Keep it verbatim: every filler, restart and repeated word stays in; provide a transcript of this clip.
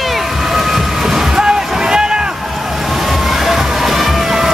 ¡Vamos, Minera!